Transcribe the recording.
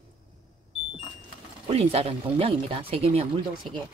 불린 쌀은 동량입니다. 3개면 물도 3개.